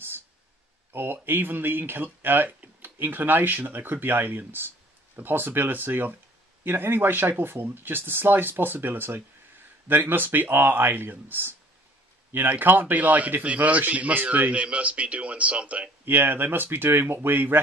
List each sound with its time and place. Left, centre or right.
0.9 s a man's voice: right
16.1 s speech: right